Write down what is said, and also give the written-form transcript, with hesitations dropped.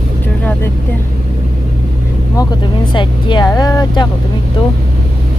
Cho ra được tiền. Mua của tụi mình xài chia cho của tụi mình tu.